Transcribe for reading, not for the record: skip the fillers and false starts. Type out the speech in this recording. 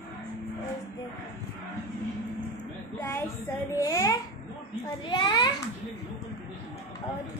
देखो गाइस, अरे अरे और।